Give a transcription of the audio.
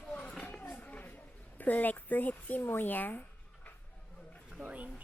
Flex 했지 뭐야. Going.